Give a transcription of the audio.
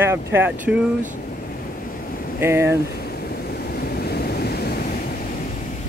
Have tattoos and.